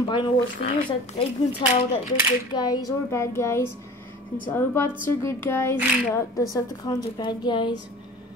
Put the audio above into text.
Dinoworks figures that they can tell that they're good guys or bad guys. Since Autobots are good guys and the Decepticons are bad guys.